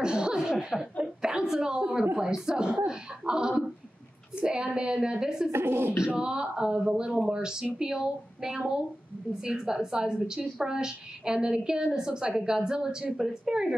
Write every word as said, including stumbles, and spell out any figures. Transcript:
Bouncing all over the place. So, um, and then uh, this is the jaw of a little marsupial mammal. You can see it's about the size of a toothbrush. And then again, this looks like a Godzilla tooth, but it's very, very